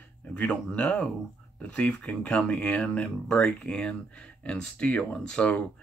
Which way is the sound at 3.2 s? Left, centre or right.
Centre.